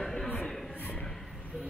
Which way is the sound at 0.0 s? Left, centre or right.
Centre.